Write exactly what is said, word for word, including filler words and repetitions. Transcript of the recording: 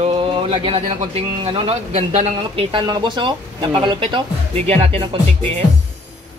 So, lagyan natin ng konting ano no, ganda ng ano, pitan mga boss oh. Napakalupit oh. Bigyan natin ng konting pihit.